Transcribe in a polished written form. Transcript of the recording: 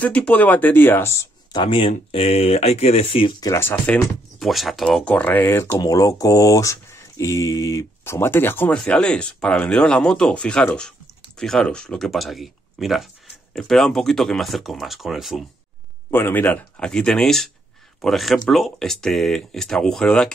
Este tipo de baterías también hay que decir que las hacen pues a todo correr, como locos, y son baterías comerciales para venderos la moto. Fijaros, fijaros lo que pasa aquí. Mirad, esperad un poquito que me acerco más con el zoom. Bueno, mirad, aquí tenéis, por ejemplo, este agujero de aquí.